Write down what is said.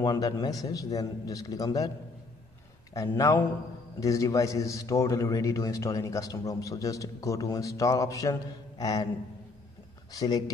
Want that message, then just click on that. And now this device is totally ready to install any custom ROM. So just go to install option and select.